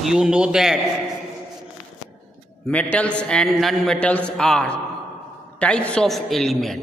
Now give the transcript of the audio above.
You know that metals and non-metals are types of element.